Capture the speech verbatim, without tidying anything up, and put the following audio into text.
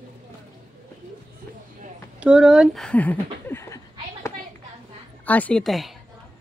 Turon. Ah, sige te.